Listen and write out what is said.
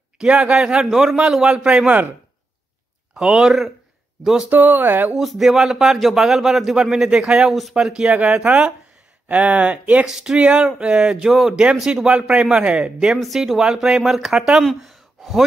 किया गया था normal wall primer. और दोस्तों उस दीवार पर जो बगल वाला दीवार मैंने दिखाया उस पर किया गया था एक्सटीरियर जो dam sheet wall primer है। Dam sheet wall primer खत्म हो।